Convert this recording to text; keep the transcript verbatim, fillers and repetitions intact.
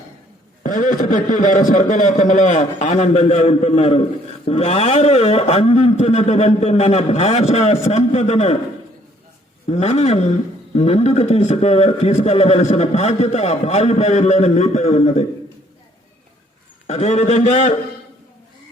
ప్రవేశపెట్టి వారు స్వర్గలోకములో ఆనందంగా ఉంటున్నారు. వారు అందించినటువంటి మన భాషా సంపదను మనం ముందుకు తీసుకో తీసుకెళ్లవలసిన బాధ్యత భావి పౌరులైన మీపై ఉన్నది. అదేవిధంగా.